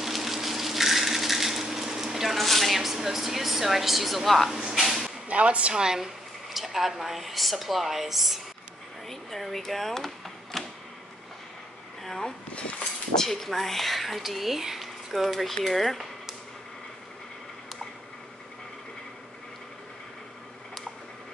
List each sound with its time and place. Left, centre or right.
0.0 s a sound: centre
4.5 s a sound: centre
5.3 s speech: right
5.8 s speech: centre
6.5 s speech: centre
9.1 s speech: centre
13.1 s speech: centre